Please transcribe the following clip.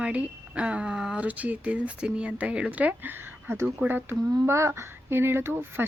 ಮಾಡಿ ರುಚಿ ತಿನ್ನಿಸ್ತೀನಿ ಅಂತ ಹೇಳಿದ್ರೆ ಅದು ಕೂಡ ತುಂಬ ಏನು ಹೇಳೋದು.